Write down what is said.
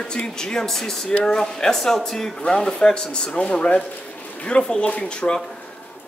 GMC Sierra SLT Ground Effects in Sonoma Red. Beautiful looking truck.